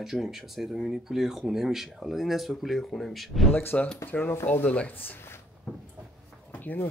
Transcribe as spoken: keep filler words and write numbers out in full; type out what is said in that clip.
می‌شه. مثلا تو می‌بینی پول خونه می‌شه. حالا این نصف پول خونه می‌شه. Alexa, turn off all the lights. یه.